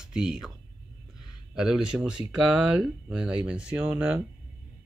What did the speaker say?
Castigo. La regulación musical, ahí menciona.